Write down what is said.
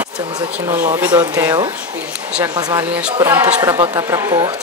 Estamos aqui no lobby do hotel, já com as malinhas prontas para voltar para Porto.